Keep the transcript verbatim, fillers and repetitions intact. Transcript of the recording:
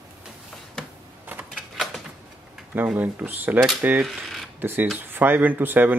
Now I'm going to select it. This is five into seven.